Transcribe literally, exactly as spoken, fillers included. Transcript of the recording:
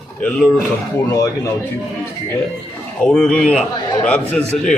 ಎಲ್ಲರೂ ಸಂಪೂರ್ಣವಾಗಿ ನಾವು ಚೀಫ್ ಮಿನಿಸ್ಟ್ರಿಗೆ, ಅವರು ಇರಲಿಲ್ಲ, ಅವ್ರ ಆಬ್ಸೆನ್ಸಲ್ಲಿ.